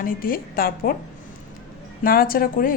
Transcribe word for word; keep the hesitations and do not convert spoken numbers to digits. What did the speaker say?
পানি দিয়ে তারপর নাড়াচাড়া করে।